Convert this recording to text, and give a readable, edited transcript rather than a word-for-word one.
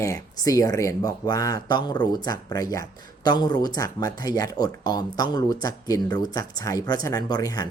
สี่เหรียญบอกว่าต้องรู้จักประหยัด ต้องรู้จักมัธยัสถ์อดออม ต้องรู้จักกินรู้จักใช้ เพราะฉะนั้นบริหาร